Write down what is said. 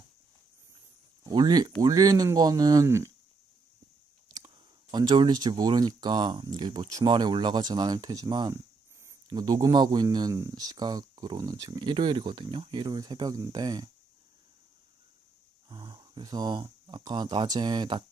올리는 거는 언제 올릴지 모르니까 이게 뭐 주말에 올라가진 않을 테지만, 녹음하고 있는 시각으로는 지금 일요일이거든요. 일요일 새벽인데, 그래서 아까 낮에